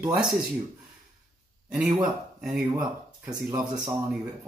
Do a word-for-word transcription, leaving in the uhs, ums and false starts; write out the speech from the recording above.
Blesses you. And he will, and he will, because he loves us all and he